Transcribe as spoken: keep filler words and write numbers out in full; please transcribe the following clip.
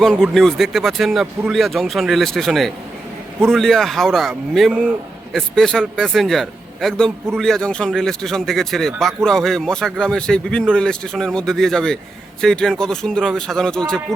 Good news দেখতে পাচ্ছেন Purulia junction rail স্টেশনে Purulia Howrah MEMU special passenger একদম পুরুলিয়া junction rail station থেকে ছেড়ে বাঁকুড়া হয়ে মশাগ্রামের সেই বিভিন্ন রেল স্টেশনের মধ্যে দিয়ে যাবে। সেই ট্রেন কত সুন্দরভাবে সাজানো চলছে।